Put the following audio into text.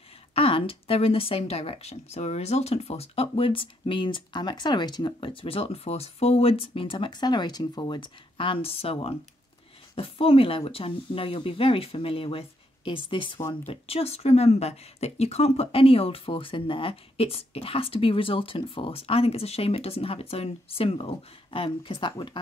And they're in the same direction. So a resultant force upwards means I'm accelerating upwards. Resultant force forwards means I'm accelerating forwards, and so on. The formula, which I know you'll be very familiar with, is this one, but just remember that you can't put any old force in there. It has to be resultant force. I think it's a shame it doesn't have its own symbol, because that would